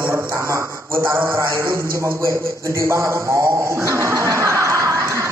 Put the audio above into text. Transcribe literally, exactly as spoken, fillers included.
Nomor pertama, gue taruh terakhir, lu benci sama gue, gede banget, mau.